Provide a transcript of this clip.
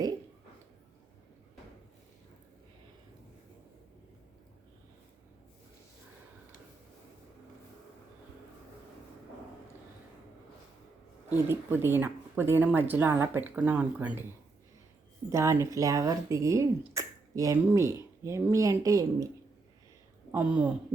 ఇది పుదీనా. పుదీనా మధ్యలో అలా పెట్టుకున్నాం అనుకోండి, దాని ఫ్లేవర్ దిగి ఎమ్మి ఎమ్మి అంటే ఎమ్మి. అమ్మో.